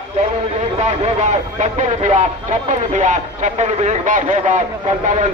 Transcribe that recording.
54 रुपया एक बार, दो बार, 56 रुपया, 56 रुपया, 56 रुपया एक बार, दो बार, 57।